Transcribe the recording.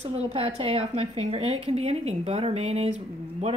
A little pate off my finger, and it can be anything, butter, mayonnaise, whatever.